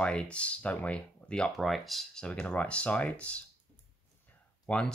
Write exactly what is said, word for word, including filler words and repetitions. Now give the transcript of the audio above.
Sides, don't we? The uprights. So we're gonna write sides. One,